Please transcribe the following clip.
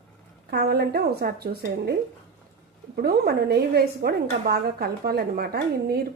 కావాలంటే ఒకసారి చూసేయండి. ఇప్పుడు మనం నెయ్యి వేసి కూడా ఇంకా బాగా కలపాలన్నమాట. ఈ నీరు.